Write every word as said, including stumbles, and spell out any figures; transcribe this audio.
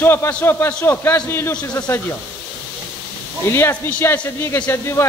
Пошел, пошел, пошел. Каждый Илюши засадил. Илья, смещайся, двигайся, отбивай.